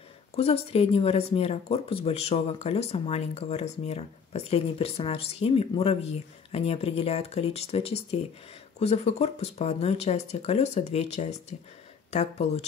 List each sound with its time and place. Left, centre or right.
0.4 s speech: left